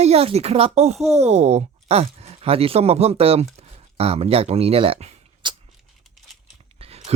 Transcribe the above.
ไม่ยากสิครับ โอ้โห อ่ะ หาสีส้มมาเพิ่มเติม มันยากตรงนี้เนี่ยแหละ